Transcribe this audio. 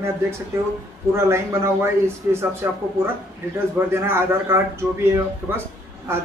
में आप देख सकते हो पूरा लाइन बना हुआ है, इसके हिसाब से आपको पूरा डिटेल्स भर देना है। आधार कार्ड जो भी है आपके पास।